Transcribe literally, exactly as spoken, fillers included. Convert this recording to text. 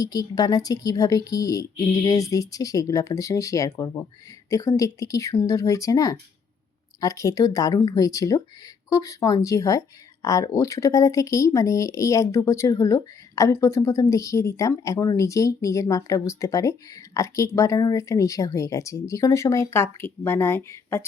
Cake বানাচ্ছে, কীভাবে কি ইনগ্রিডিয়েন্টস দিচ্ছে সেগুলো আপনাদের সঙ্গে শেয়ার করব। দেখুন দেখতে কি সুন্দর হয়েছে না, আর খেতেও দারুণ হয়েছিল, খুব স্পঞ্জি হয়। আর ও ছোটোবেলা থেকেই, মানে এই এক দু বছর হলো, আমি প্রথম প্রথম দেখিয়ে দিতাম, এখনও নিজেই নিজের মাপটা বুঝতে পারে। আর কেক বানানোর একটা নেশা হয়ে গেছে, যে কোনো সময় কাপ কেক বানায় বা।